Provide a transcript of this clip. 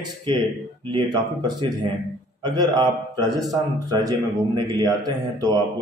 के लिए काफ़ी प्रसिद्ध हैं। अगर आप राजस्थान राज्य में घूमने के लिए आते हैं तो आपको।